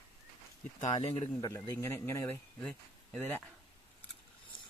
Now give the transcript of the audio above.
ഈ തല ഇങ്ങോട്ട് ഉണ്ടല്ലോ, ഇത് ഇങ്ങനെ ഇങ്ങനെ ഇത് ഇതില.